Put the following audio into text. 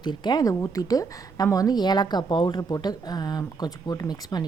ஊற்றிருக்கேன். இதை ஊற்றிட்டு நம்ம வந்து ஏலக்காய் பவுட்ரு போட்டு கொஞ்சம் போட்டு மிக்ஸ் பண்ணி.